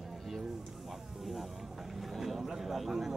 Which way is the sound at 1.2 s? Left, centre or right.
Centre.